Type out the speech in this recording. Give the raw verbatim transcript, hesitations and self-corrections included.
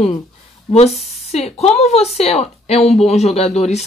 Você, como você é um bom jogador e